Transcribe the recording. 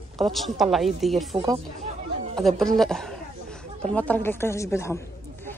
قدرتش نطلع يدي الفوقه، هذا بالمطرق اللي نجبدهم.